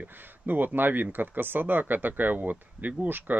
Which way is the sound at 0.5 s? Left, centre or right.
Right.